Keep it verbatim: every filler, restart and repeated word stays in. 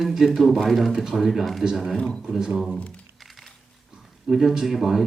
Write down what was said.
게 또 마이라한테 갈리면 안 되잖아요. 그래서 은연중에 마이.